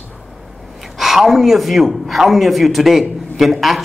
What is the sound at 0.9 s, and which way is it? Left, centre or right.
A man's voice, centre.